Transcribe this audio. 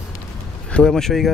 So I'm gonna show you guys.